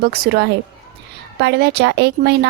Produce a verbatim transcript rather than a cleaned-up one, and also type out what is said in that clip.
सुरू आहे. पाडव्याच्या एक महिना.